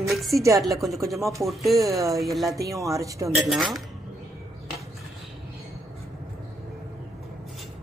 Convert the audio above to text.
Mixie ஜாரில் கொஞ்சம் கொஞ்சமாக போட்டு எல்லாத்தையும் அரைச்சிட்டு வந்துடலாம்.